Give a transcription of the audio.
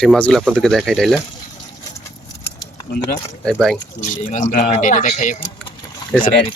সেই মাছগুলো আপনাদেরকে দেখাই ডাইলা। বন্ধুরা, এই বাইং। সেই মাছগুলো আমরা ডেলে দেখাই এখন।